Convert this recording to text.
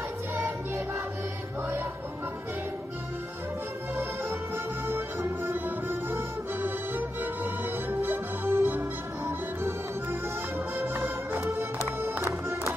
Mnie baby, bo ja chłopak tępi.